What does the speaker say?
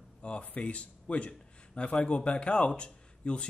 face widget. Now if I go back out, you'll see